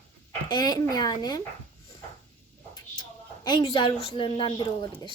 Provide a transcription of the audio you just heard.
En güzel rujlarından biri olabilir.